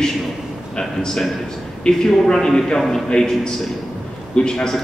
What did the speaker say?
Incentives. If you're running a government agency which has a